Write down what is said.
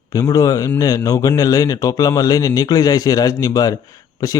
ભીમડો એમને નવઘણને લઈને ટોપલામાં લઈને નીકળી જાય છે રાજની બહાર. પછી.